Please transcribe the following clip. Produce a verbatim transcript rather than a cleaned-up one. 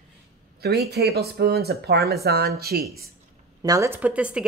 Three tablespoons of Parmesan cheese. Now let's put this together.